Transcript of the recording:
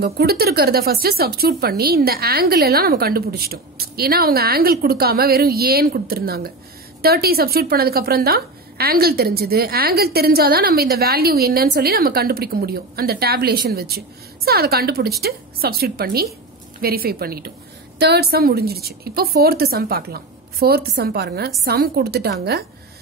கொடுத்துருக்கிறத first substitute பண்ணி இந்த angle எல்லாம் நம்ம கண்டுபிடிச்சிட்டோம். ஏன்னா அவங்க ஆங்கிள் கொடுக்காம வெறும் ஏன்னு கொடுத்துருந்தாங்க. 30 சப்ஸ்டியூட் பண்ணதுக்கு அப்புறம் தான் ஆங்கிள் தெரிஞ்சது. ஆங்கிள் தெரிஞ்சாதான் நம்ம இந்த வேல்யூ என்னன்னு சொல்லி நம்ம கண்டுபிடிக்க முடியும் அந்த டேப்லேஷன் வச்சு. ஸோ அதை கண்டுபிடிச்சிட்டு சப்ஸ்டியூட் பண்ணி வெரிஃபை பண்ணிட்டோம். தேர்ட் சம் முடிஞ்சிருச்சு. இப்போ ஃபோர்த் சம் பார்க்கலாம். ஃபோர்த் சம் பாருங்க. சம் கொடுத்துட்டாங்க.